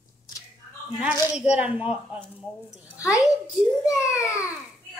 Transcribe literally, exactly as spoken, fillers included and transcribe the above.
I'm not really good on, mo on molding. How you do that?